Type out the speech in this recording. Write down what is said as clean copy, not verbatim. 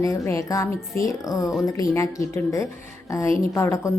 വേഗം ആ മിക്സി ഒന്ന് ക്ലീൻ ആക്കിയിട്ടുണ്ട്. ഇനിയിപ്പോൾ അവിടെ ഒന്ന്.